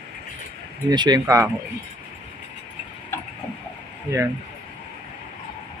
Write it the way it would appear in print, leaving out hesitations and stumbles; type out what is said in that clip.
Hindi na siya yung kahoy. Ayan.